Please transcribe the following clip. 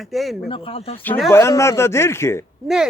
Değil mi bu? Şimdi bayanlar da der ki Ne?